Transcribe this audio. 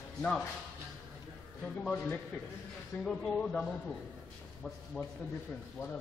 Now, talking about electric, single pole or double pole, what's the difference? What are